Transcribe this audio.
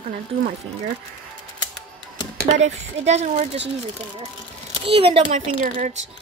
Gonna do my finger. But if it doesn't work, just use your finger. Even though my finger hurts.